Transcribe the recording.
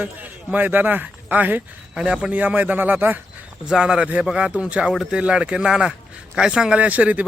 मैदान आहे आणि आपण या मैदानाला आता जाणार आहेत. हे बघा, तुमचे आवडते लाडके नाना. काय सांगाल या शर्यती?